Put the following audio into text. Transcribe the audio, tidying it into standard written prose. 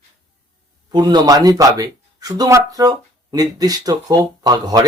পূর্ণ মানই পাবে, শুধুমাত্র নির্দিষ্ট খোপ বা ঘরে।